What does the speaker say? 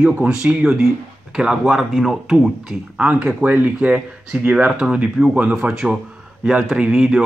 Io consiglio che la guardino tutti, anche quelli che si divertono di più quando faccio gli altri video.